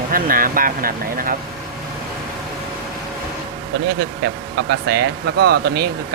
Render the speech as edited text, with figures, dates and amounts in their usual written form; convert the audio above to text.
ท่านหนาบางขนาดไหนนะครับ ตัวนี้ก็คือแบบปรับกระแส แล้วก็ตัวนี้คือ